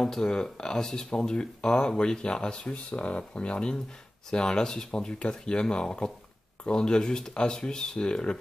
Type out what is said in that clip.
A suspendu A, vous voyez qu'il y a un Asus à la première ligne, c'est un La suspendu quatrième. Alors quand il y a juste Asus, c'est le